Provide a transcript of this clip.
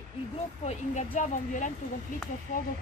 Il gruppo ingaggiava un violento conflitto a fuoco.